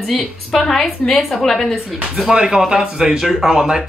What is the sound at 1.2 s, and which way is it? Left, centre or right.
Speech, centre.